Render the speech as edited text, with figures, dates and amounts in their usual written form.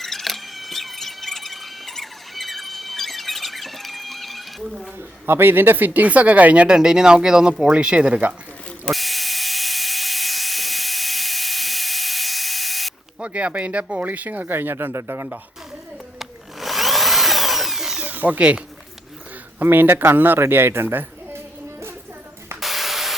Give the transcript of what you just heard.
അപ്പോൾ ഇതിന്റെ ഫിറ്റിങ്സ് ഒക്കെ കഴിഞ്ഞിട്ടുണ്ട്. ഇനി നമുക്കിതൊന്ന് പോളിഷ് ചെയ്തെടുക്കാം. ഓക്കെ, അപ്പോൾ ഇതിന്റെ പോളിഷിങ് ഒക്കെ കഴിഞ്ഞിട്ടുണ്ട് കേട്ടോ, കണ്ടോ. ഓക്കെ, അപ്പം മീനിന്റെ കണ്ണ് റെഡി ആയിട്ടുണ്ട്.